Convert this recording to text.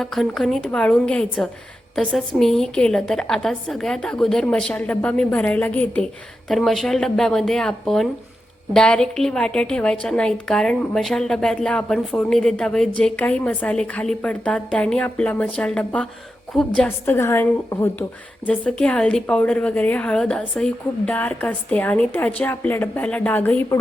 खणखणीत वाळून घ्यायचं. तसंच मीही केलं. तर आता सगळ्यात अगोदर मशाल डब्बा मी भरायला घेते. तर मशाल डब्यामध्ये आपण डायरेक्टली वाट्या ठेवायच्या नाहीत, कारण मशाल डब्यातला आपण फोडणी देता वेळेस जे काही मसाले खाली पडतात त्यांनी आपला मशाल डब्बा खूप जास्त घाण होतो. जसं की हळदी पावडर वगैरे, हळद असंही खूप डार्क असते आणि त्याचे आपल्या डब्याला डागही पडू.